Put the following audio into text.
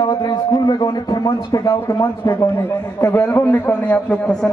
गावत रही, स्कूल में गौनी, फिर मंच पे गाँव के मंच पे गौनी, एगो एल्बम निकलनी, आप लोग पसंद।